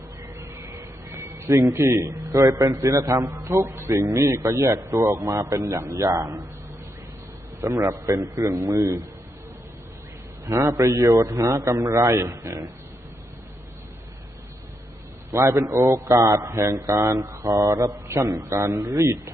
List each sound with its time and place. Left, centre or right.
0.3 s a man's voice: right
7.6 s a man's voice: right
10.4 s a man's voice: right
15.4 s a man's voice: right
18.3 s a man's voice: right
18.7 s a man's voice: right